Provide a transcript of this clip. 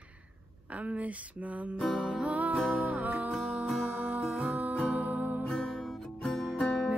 I miss my mom.